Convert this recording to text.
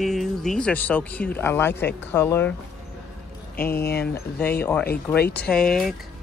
These are so cute. I like that color. And they are a gray tag.